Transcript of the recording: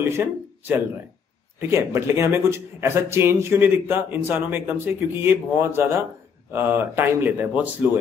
चल रहा है, ठीक है। बट लेकिन हमें कुछ ऐसा चेंज क्यों नहीं दिखता इंसानों में एकदम से? क्योंकि ये बहुत ज्यादा टाइम लेता है, बहुत स्लो है।